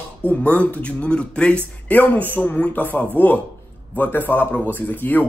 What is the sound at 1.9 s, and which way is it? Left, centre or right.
Speech, left.